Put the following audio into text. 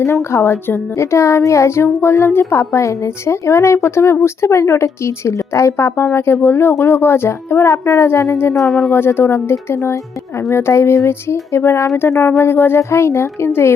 দিলাম খাওয়ার জন্য, যেটা আমি অ্যাজিউম করলাম যে পাপা এনেছে। এবার আমি প্রথমে বুঝতে পারিনি ওটা কি ছিল, তাই পাপা আমাকে বললো ওগুলো গজা। এবার আপনারা জানেন যে নর্মাল গজা তো ওরম দেখতে নয়, আমিও তাই ভেবেছি। এবার আমি তো নর্মালি গজা খাই না, কিন্তু এই